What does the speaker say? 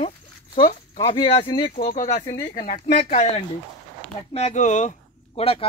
So coffee కాసింది, cocoa కాసింది, ఇక నట్మ్యాగ్ కాయాలండి. నట్మ్యాగ్ కూడా.